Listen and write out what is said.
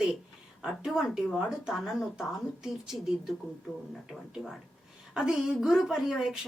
అటువంటి వాడు తనను తాను తీర్చిదిద్దుకుంటూ ఉన్నటువంటి వాడు. అది గురు పర్యవేక్షణ.